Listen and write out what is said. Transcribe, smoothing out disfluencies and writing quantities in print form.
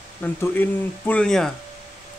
Nentuin poolnya.